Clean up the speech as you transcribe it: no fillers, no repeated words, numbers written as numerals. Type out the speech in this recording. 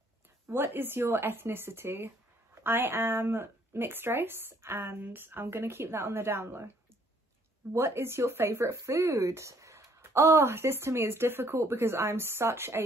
What is your ethnicity? I am mixed race and I'm gonna keep that on the down low. What is your favorite food? Oh, this to me is difficult because I'm such a